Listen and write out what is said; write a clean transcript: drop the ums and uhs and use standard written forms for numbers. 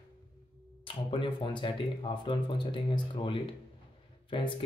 Open your phone setting. After on phone setting and scroll it. Friends,